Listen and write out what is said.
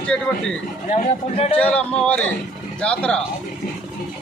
ముత్యాల అమ్మవారి జాతర.